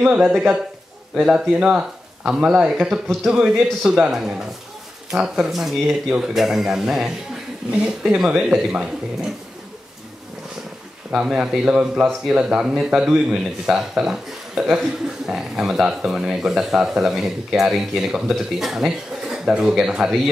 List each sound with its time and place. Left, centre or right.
1.1 s a man's voice: centre
11.2 s speech: centre